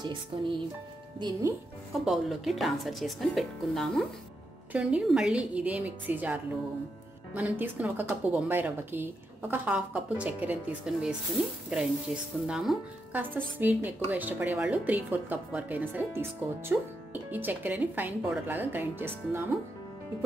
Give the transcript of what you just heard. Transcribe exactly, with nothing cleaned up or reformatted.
చేసుకొని దీన్ని ఒక బౌల్లోకి ట్రాన్స్ఫర్ చేసుకొని పెట్టుకుందాము. చూడండి, మళ్ళీ ఇదే మిక్సీ జార్లో మనం తీసుకున్న ఒక కప్పు బొంబాయి రవ్వకి ఒక హాఫ్ కప్పు చక్కెరని తీసుకుని వేసుకుని గ్రైండ్ చేసుకుందాము. కాస్త స్వీట్ని ఎక్కువగా ఇష్టపడే వాళ్ళు three fourth cup వరకు అయినా సరే తీసుకోవచ్చు. ఈ చక్కెరని ఫైన్ పౌడర్ లాగా గ్రైండ్ చేసుకుందాము. ఇప్పుడు